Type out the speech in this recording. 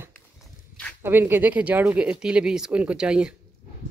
अब इनके देखे झाड़ू के तीले भी इसको इनको चाहिए।